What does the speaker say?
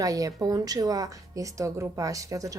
Je połączyła. Jest to grupa Światocza.